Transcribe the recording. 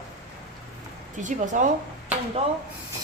뒤집어서 좀 더.